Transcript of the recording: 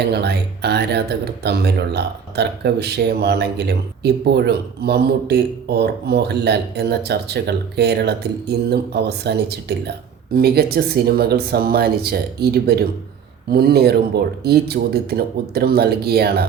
കാലങ്ങളായി ആരാധകർ തമ്മിലുള്ള തർക്കവിഷയമാണെങ്കിലും ഇപ്പോഴും മമ്മൂട്ടി ഓർ മോഹൻലാൽ എന്ന ചർച്ചകൾ കേരളത്തിൽ ഇന്നും അവസാനിച്ചിട്ടില്ല. മികച്ച സിനിമകൾ സമ്മാനിച്ച് ഇരുവരും മുന്നേറുമ്പോൾ ഈ ചോദ്യത്തിന് ഉത്തരം നൽകിയാണ്.